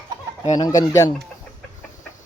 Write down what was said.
Ayan, hanggang dyan.